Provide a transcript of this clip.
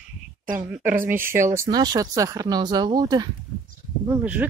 Там размещалась наша от сахарного завода. Был ЖК.